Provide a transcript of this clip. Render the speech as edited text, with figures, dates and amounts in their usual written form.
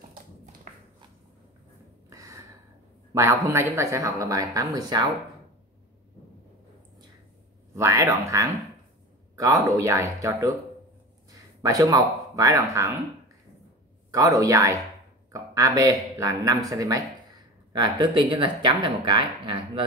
Bài học hôm nay chúng ta sẽ học là bài 86. Vẽ đoạn thẳng có độ dài cho trước. Bài số 1, vẽ đoạn thẳng có độ dài AB là 5 cm. Rồi, trước tiên chúng ta chấm ra một cái, chúng ta